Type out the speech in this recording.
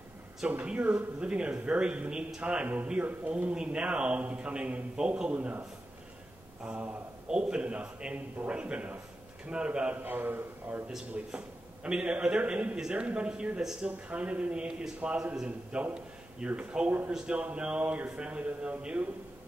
So we are living in a very unique time where we are only now becoming vocal enough, open enough, and brave enough to come out about our disbelief. I mean, is there anybody here that's still kind of in the atheist closet, as in your coworkers don't know, your family doesn't know you?